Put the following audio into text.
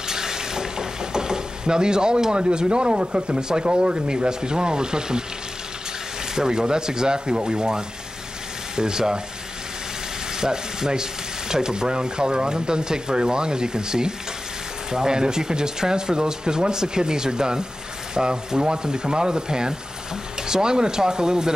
Now these, all we want to do is we don't want to overcook them. It's like all organ meat recipes. We don't want to overcook them. There we go. That's exactly what we want, is that nice type of brown color on them. Doesn't take very long, as you can see. And if you can just transfer those, because once the kidneys are done, we want them to come out of the pan. So I'm going to talk a little bit.